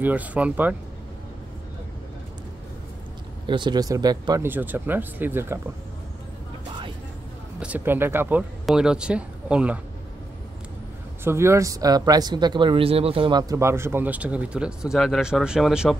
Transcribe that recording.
Viewers, front part, এটা হচ্ছে ড্রেসের ব্যাক পার্ট, নিচে হচ্ছে আপনার স্লিভসের কাপড়, ভাই হচ্ছে প্যান্টের কাপড় এবং এটা হচ্ছে ওড়না। So viewers, price কিন্তু একেবারে রিজনেবল থাকবে, মাত্র 1250 টাকার ভিতরে। সো যারা যারা সরাসরি আমাদের শপ